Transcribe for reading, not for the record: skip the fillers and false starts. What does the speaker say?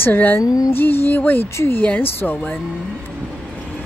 此人一一为具言所闻。